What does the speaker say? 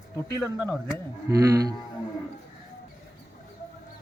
தொட்டிலேருந்து தானே வருது. ம்.